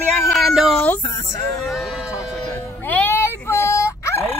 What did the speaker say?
Your handles. Hey, boo. Hey.